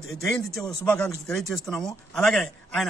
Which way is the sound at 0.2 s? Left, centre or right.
Centre.